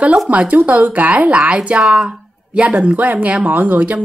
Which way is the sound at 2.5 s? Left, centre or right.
Right.